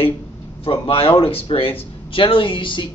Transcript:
From my own experience, generally you see